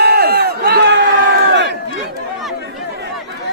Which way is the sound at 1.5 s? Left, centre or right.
Right.